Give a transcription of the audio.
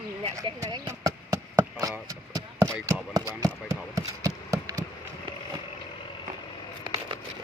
អ្នកចេះហ្នឹងខ្ញុំ អឺ3គ្រាប់ហ្នឹងបាន3គ្រាប់។